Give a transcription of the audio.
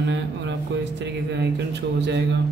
और आपको इस तरीके से आइकन शो हो जाएगा।